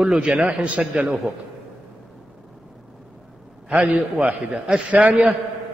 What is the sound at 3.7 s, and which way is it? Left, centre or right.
A man's voice, right.